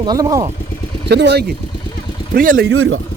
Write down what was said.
നല്ല മാവാ, ചെന്ന് വാങ്ങിക്ക്. ഫ്രീ അല്ല, 20 രൂപ.